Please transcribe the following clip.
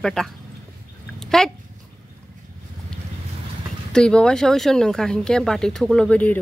Beta. Hey! Twi bo waisa waisa nungkha hinkhe bati thukulo beri.